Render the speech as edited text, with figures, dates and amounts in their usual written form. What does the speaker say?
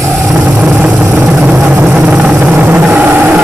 (no speech)